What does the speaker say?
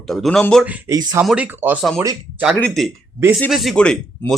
হবে। 2 নম্বর, এই সামরিক অসামরিক চাকরিতে বেশি বেশি করে।